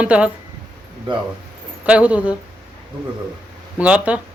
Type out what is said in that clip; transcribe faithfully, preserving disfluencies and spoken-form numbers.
कोणता हात? डावा. काय होत होतं? दुखत होता. मग आता?